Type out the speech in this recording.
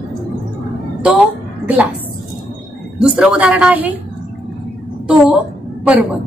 तो ग्लास. दुसरं उदाहरण आहे तो पर्वत.